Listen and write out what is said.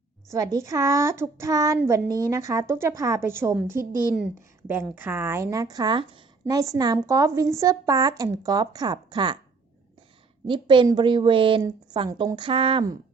สวัสดีค่ะทุกท่านวันนี้นะคะ ตุ๊กจะพาไปชมที่ดินแบ่งขายนะคะ ในสนามกอล์ฟวินเซอร์พาร์คแอนด์กอล์ฟคลับค่ะ นี่เป็นบริเวณฝั่งตรงข้าม